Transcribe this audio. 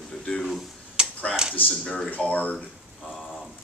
To do, practicing very hard.